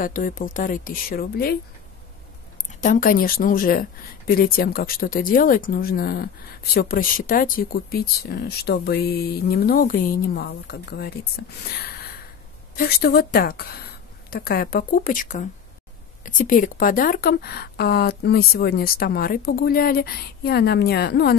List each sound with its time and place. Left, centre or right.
0.0 s speech: left
2.8 s speech: left